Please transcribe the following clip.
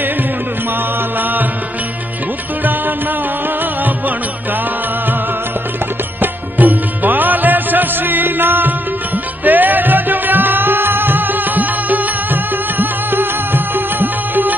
મુંડમાલા ભૂતડાના ભણકાર, બાલે શશીના તેજ.